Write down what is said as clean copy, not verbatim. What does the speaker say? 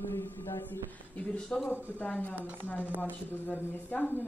Ліквідації. І більш того, питання Національний банк щодо звернення стягнення.